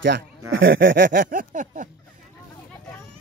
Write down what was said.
Jah.